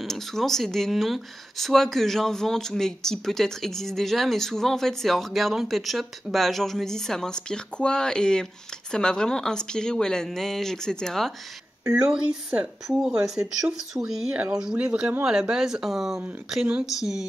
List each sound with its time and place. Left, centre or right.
0.0 s a woman's voice: centre
11.8 s speech: right
12.1 s speech: centre